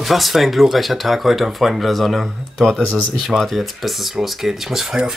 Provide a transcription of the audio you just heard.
Was für ein glorreicher Tag heute, Freunde der Sonne. Dort ist es. Ich warte jetzt, bis es losgeht. Ich muss Feuer auf.